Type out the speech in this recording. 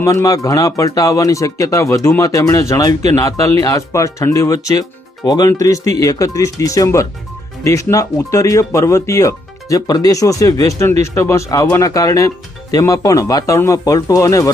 હવામાનમાં ઘણા પલટા આવવાની શક્યતા. વધુમાં તેમણે જણાવ્યું કે નાતાલની આસપાસ ઠંડી વચ્ચે 29થી 31 ડિસેમ્બર દેશના ઉત્તરીય પર્વતીય જે પ્રદેશો છે, વેસ્ટર્ન ડિસ્ટર્બન્સ આવવાના કારણે તેમાં પણ વાતાવરણમાં પલટો અને